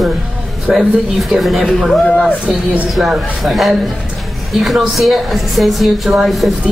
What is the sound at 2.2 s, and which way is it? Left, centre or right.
Speech, right.